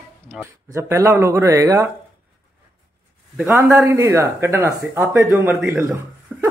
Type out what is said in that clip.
अच्छा, पहला व्लॉगर होएगा, दुकानदार ही नहीं हैगा कड्ढण वास्ते, आपे जो मर्जी ले लो।